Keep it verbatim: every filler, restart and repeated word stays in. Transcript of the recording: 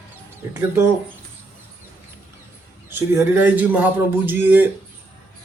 એટલે તો શ્રી હરિરાયજી મહાપ્રભુજીએ.